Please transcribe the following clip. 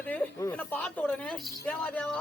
என்ன பார்த்த உடனே தேவா தேவா.